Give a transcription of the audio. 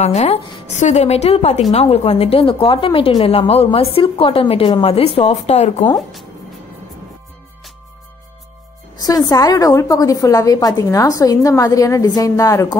So இந்த material பார்த்தீங்கன்னா உங்களுக்கு வந்துட்டு இந்த காட்டன் மெட்டீரியல் இல்லாமல் ஒரு மாதிரி silk cotton material மாதிரி சாஃப்டாக இருக்கும். ஸோ இந்த சாரியோட உள்பகுதி ஃபுல்லாகவே பார்த்தீங்கன்னா ஸோ இந்த மாதிரியான டிசைன் தான் இருக்கும்.